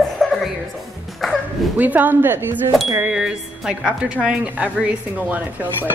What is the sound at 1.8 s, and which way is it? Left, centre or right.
Speech, right.